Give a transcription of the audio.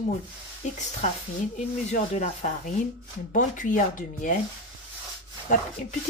Extra fine, une mesure de la farine, une bonne cuillère de miel, une petite.